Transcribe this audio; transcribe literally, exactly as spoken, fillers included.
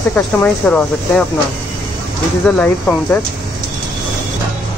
से कस्टमाइज़ करवा सकते हैं अपना। This is a live counter.